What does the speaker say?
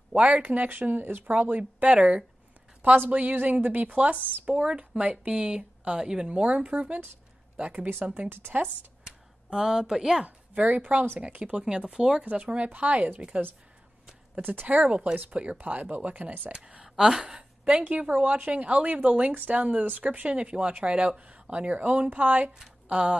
Wired connection is probably better. Possibly using the Beplus board might be even more improvement. That could be something to test. But yeah, very promising. I keep looking at the floor because that's where my Pi is, because that's a terrible place to put your Pi, but what can I say? Thank you for watching. I'll leave the links down in the description if you want to try it out on your own Pi.